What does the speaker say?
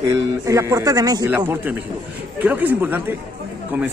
El aporte de México. El aporte de México. Creo que es importante comenzar.